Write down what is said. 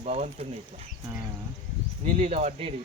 భవంతున్నాయి ఇట్లా. నీళ్ళు ఇలా పడ్డేది.